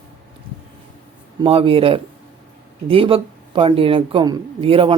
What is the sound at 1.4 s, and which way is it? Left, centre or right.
Speech, right.